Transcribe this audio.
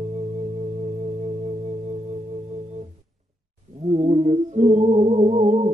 Un sunet.